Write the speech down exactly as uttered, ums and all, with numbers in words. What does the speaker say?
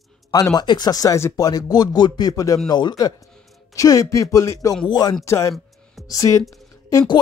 And them exercise it on the good, good people them now. Look there. Three people lit down one time. See? In